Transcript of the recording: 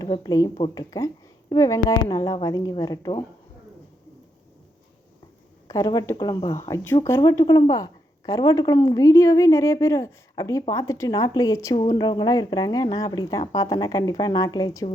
கருவேப்பிலையும் போட்டிருக்கேன். இப்போ வெங்காயம் நல்லா வதங்கி வரட்டும். கருவாட்டு குழம்பா? ஐயோ கருவாட்டு குழம்பா? கருவாட்டு குழம்பு வீடியோவே நிறைய பேர் அப்படியே பார்த்துட்டு நாக்கில் எச்சி ஊன்றவங்களாம் இருக்கிறாங்க. நான் அப்படி தான் பார்த்தேன்னா கண்டிப்பாக நாக்கில் எச்சி.